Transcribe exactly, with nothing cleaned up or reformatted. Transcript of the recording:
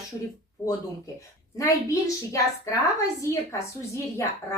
Ящурів подумки. Найбільш яскрава зірка сузір'я.